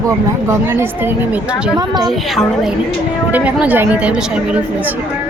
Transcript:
আমরা গঙ্গা নিচ থেকে নিয়ে মেট্রো যাই, এটাই হাওড়া লাইনে। এটা আমি এখনও যাইনি, তাই বলে সবাই বেরিয়ে পড়েছি।